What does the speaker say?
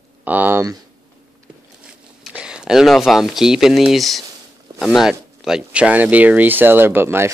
I don't know if I'm keeping these. I'm not like trying to be a reseller, but my